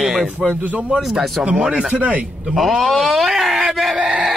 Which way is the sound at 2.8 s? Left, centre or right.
Centre.